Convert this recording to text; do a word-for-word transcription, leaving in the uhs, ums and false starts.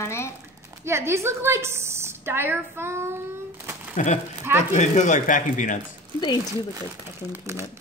On it. Yeah, these look like styrofoam. Packing. They look like packing peanuts. They do look like packing peanuts.